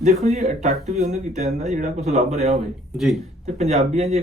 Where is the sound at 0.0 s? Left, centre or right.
Right.